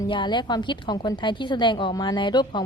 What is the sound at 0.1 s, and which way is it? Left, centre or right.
A woman's voice, centre.